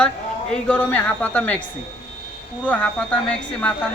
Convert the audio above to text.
এই গরমে হাফাতা ম্যাক্সি, পুরো হাফাতা ম্যাক্সি, মাথা।